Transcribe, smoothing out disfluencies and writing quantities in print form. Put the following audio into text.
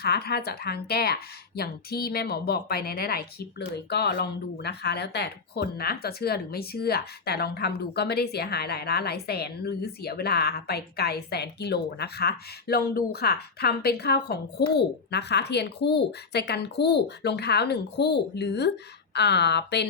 คะ ถ้าจะทางแก้อย่างที่แม่หมอบอกไปในหลายๆคลิปเลยก็ลองดูนะคะ แล้วแต่ทุกคนนะจะเชื่อหรือไม่เชื่อ แต่ลองทำดูก็ไม่ได้เสียหายหลายล้านหลายแสนหรือเสียเวลาไปไกลแสนกิโลนะคะ ลองดูค่ะทำเป็นข้าวของคู่นะคะ เทียนคู่ใจกันคู่รองเท้าหนึ่งคู่หรือ เป็น